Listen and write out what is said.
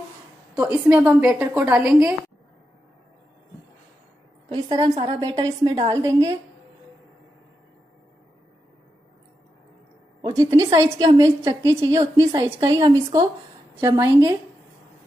तो इसमें अब हम बैटर को डालेंगे। तो इस तरह हम सारा बैटर इसमें डाल देंगे और जितनी साइज की हमें चक्की चाहिए उतनी साइज का ही हम इसको जमाएंगे।